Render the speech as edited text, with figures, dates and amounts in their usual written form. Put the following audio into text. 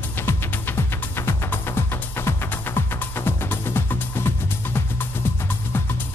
(no speech)